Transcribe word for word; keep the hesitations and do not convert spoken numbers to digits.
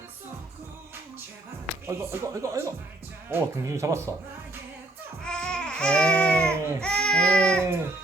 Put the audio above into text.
아이고 아이고 아이고 아이고. 오, 동준이 잡았어. 에이, 에이.